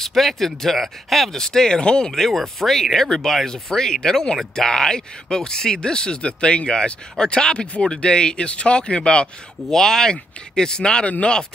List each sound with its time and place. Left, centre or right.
0.0 s speech: centre
1.3 s speech: centre
2.1 s speech: centre; by 9.3 s left
9.7 s speech: centre
11.1 s speech: left